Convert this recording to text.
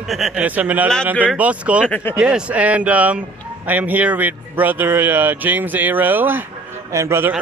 In Seminaryo ng Don Bosco. Yes, and I am here with Brother James Aero and Brother.